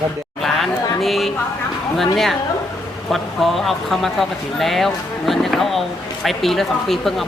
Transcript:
ล้านอันนี้เงินเนี่ย พอเอาเข้ามาทอดกฐินแล้ว เงินเนี่ยเขาเอาไปปีละ2 ปีเพิ่งเอา